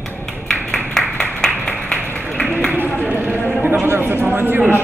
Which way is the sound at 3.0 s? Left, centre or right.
Right.